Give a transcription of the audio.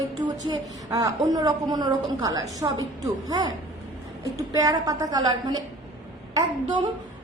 একটু হচ্ছে অন্যরকম অন্যরকম কালার সব একটু, হ্যাঁ, একটু পেয়ারা পাতা কালার, মানে একদম।